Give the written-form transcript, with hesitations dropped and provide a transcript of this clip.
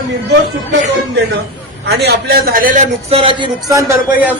निर्दोष सुटका करून देणं आणि आपल्या झालेल्या नुकसानाची नुकसान भरपाई.